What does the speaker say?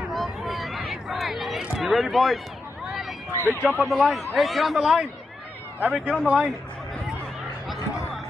Be ready, boys. Big jump on the line. Hey, get on the line. Abby, get on the line.